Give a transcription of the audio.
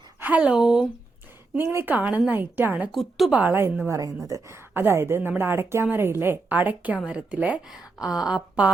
Hello, നിങ്ങൾ ഈ കാണുന്ന ഐറ്റാണ് കുത്തുപാള എന്ന് പറയുന്നത്. അതായത് നമ്മുടെ അടയ്ക്കാമരയില്ലേ, അടയ്ക്കാമരത്തിലെ ആ.